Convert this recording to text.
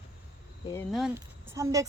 얘는 300.